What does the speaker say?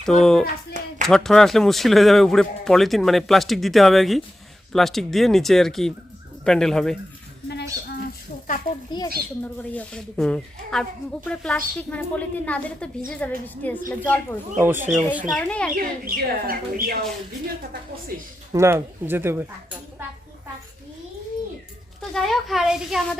তো ঝড় ঠড় আসলে মুশকিল হয়ে যাবে, উপরে পলিথিন মানে প্লাস্টিক দিতে হবে আর কি, প্লাস্টিক দিয়ে নিচে আর কি প্যান্ডেল হবে। মানে কাপড় দিয়ে আর কি সুন্দর করে ইয়ে করে দিবে। আর উপরে প্লাস্টিক মানে পলিথিন না দিলে তো ভিজে যাবে, বৃষ্টি আসলে জল পড়বে। অবশ্যই। এই কারণেই আর কি এরকম করে। না, যেতে হবে। পাখি পাখি পাখি। তো যাই হোক, আর এদিকে আমাদের।